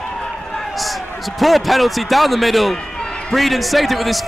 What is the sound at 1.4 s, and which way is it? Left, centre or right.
A man's voice, centre.